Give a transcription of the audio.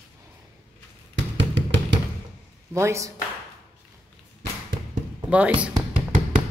Boys. Boys.